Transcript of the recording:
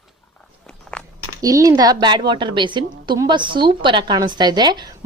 ಇಲ್ಲಿಂದ ಬ್ಯಾಡ್ water basin ತುಂಬಾ super ಆಗಿ ಕಾಣಿಸ್ತಾ ಇದೆ.